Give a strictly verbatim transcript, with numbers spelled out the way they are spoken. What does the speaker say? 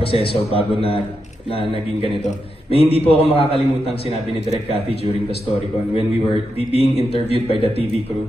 Proseso bago na, na naging ganito. May hindi po ako makakalimutang sinabi ni Direk Cathy during the storycon when we were being interviewed by the T V crew.